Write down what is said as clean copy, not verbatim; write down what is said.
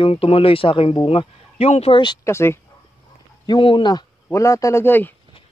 Yung tumuloy sa aking bunga. Yung first kasi, yung una, wala talaga eh.